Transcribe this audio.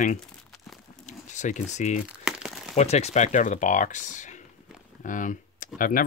Just so you can see what to expect out of the box. I've never